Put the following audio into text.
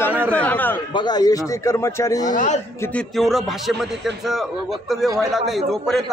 बघा, ST कर्मचारी किती तीव्र भाषेमध्ये त्यांचं वक्तव्य व्हायला लागलंय. जोपर्यंत.